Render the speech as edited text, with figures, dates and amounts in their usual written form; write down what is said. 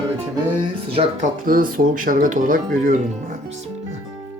Şerbetimi sıcak tatlı soğuk şerbet olarak veriyorum. Hadi bismillah.